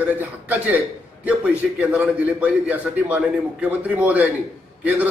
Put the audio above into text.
शेतकऱ्याचे हक्काचे आहेत ते पैसे केंद्राने दिले पाहिजेत. यासाठी माननीय मुख्यमंत्री महोदयांनी केंद्र.